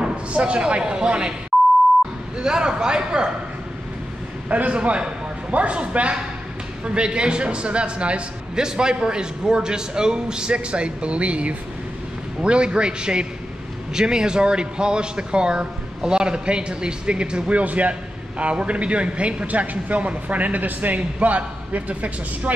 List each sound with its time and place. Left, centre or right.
0.0 s speech: right
2.3 s speech: centre
4.5 s speech: right
4.7 s speech: right